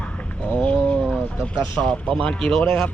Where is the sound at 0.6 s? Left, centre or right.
Left.